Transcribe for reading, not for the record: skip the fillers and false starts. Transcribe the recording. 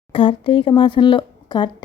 కార్తీక మాసంలో.